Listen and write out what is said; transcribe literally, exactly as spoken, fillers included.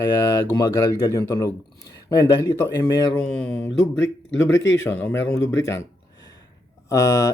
Kaya gumagaralgal yung tunog. Ngayon, dahil ito ay merong lubric lubrication o merong lubricant, uh,